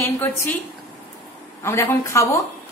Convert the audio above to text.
And করছি, আমরা এখন খাবো।